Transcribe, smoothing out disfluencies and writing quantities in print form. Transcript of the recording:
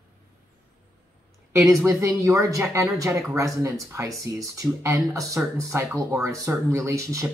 It is within your energetic resonance, Pisces, to end a certain cycle or a certain relationship.